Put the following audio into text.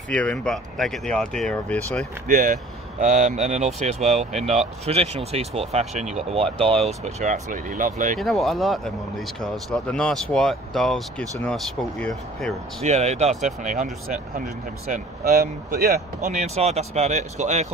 Viewing, but they get the idea, obviously. Yeah. And then obviously as well, in the traditional T-Sport fashion, you've got the white dials, which are absolutely lovely. You know what, I like them on these cars. Like the nice white dials gives a nice sporty appearance. Yeah, it does, definitely, 100%, 110%. But yeah, on the inside, that's about it. It's got aircon.